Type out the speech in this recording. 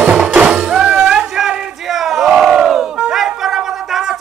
ଏ ଝିଆରୀ ଝିଅ, ଏଇ ପର୍ବତ ଧାନ।